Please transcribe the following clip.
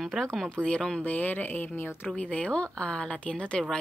Como pudieron ver en mi otro video, a la tienda de.